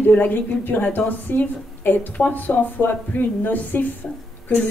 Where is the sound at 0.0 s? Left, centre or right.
Left.